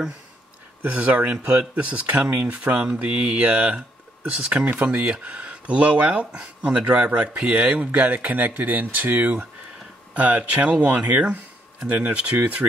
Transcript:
This is our input. This is coming from the low out on the DriveRack PA. We've got it connected into channel 1 here, and then there's 2, 3,